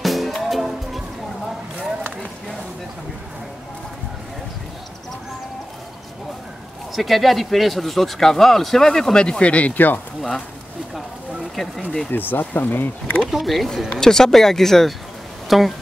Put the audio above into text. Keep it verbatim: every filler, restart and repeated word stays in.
Você quer ver a diferença dos outros cavalos? Você vai ver como é diferente, ó. Vamos lá. Também quero entender. Exatamente. Totalmente. Deixa eu só pegar aqui, Sérgio. Então.